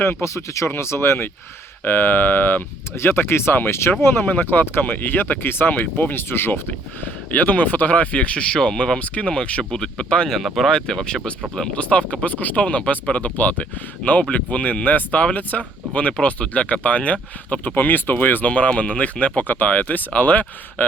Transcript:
Він, по суті, чорно-зелений. Є такий самий з червоними накладками і є такий самий повністю жовтий. Я думаю, фотографії, якщо що, ми вам скинемо, якщо будуть питання, набирайте, вообще без проблем. Доставка безкоштовна, без передоплати. На облік вони не ставляться, вони просто для катання. Тобто по місту ви з номерами на них не покатаєтесь, але